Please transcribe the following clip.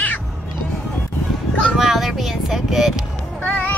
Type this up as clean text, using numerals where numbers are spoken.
And wow, they're being so good.